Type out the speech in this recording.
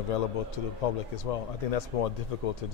Available to the public as well. I think that's more difficult to do.